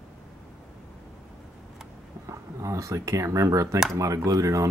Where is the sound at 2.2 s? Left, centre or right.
Right.